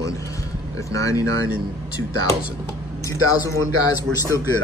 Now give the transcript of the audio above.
If 99 and 2000. 2001 guys, we're still good.